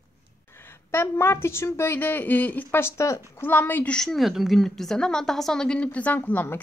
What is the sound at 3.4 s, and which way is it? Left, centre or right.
Speech, left.